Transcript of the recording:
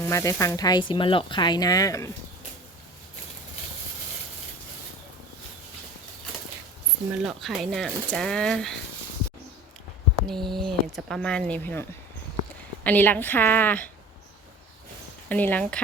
มาแต่ฝั่งไทยสิมาเลาะขายน้ำ สิมาเลาะขายน้ำจ้า นี่จะประมาณนี้พี่น้อง อันนี้หลังคา อันนี้หลังคา